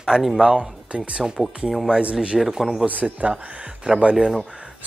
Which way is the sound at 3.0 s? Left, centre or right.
Right.